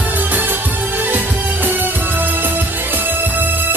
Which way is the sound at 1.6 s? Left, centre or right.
Right.